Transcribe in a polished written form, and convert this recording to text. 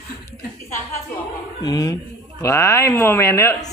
อีสานผ้าสวม ว้ายโมแมนเนอะ